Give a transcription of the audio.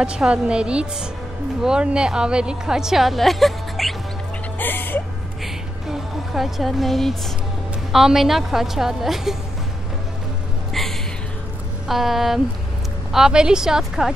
Քաչալներից ո՞րն է ավելի քաչալը։ Երկու քաչալներից ամենակաչալը։ Ավելի շատ։